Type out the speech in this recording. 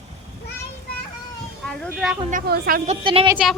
আর রুদ্র এখন দেখো স্নান করতে নেমেছে।